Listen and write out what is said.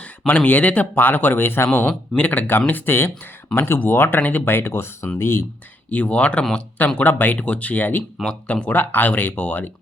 మనం ఏదైతే పాలకూర వేసామో మీరు ఇక్కడ గమనిస్తే మనకి వాటర్ అనేది బయటకు వస్తుంది. ఈ వాటర్ మొత్తం కూడా బయటకు వచ్చేయాలి, మొత్తం కూడా ఆవిరైపోవాలి.